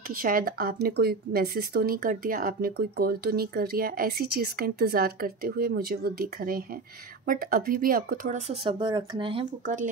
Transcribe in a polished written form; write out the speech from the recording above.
कि शायद आपने कोई मैसेज तो नहीं कर दिया, आपने कोई कॉल तो नहीं कर दिया, ऐसी चीज़ का इंतज़ार करते हुए मुझे वो दिख रहे हैं। बट अभी भी आपको थोड़ा सा सब्र रखना है, वो कर।